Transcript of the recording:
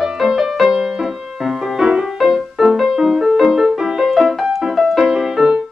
(no speech)